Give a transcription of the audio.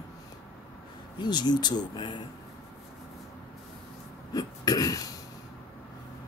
Use YouTube, man.